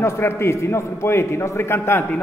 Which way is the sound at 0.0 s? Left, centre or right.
Left.